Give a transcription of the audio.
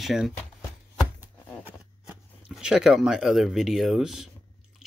Check out my other videos.